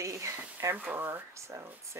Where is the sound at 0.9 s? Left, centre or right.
Right.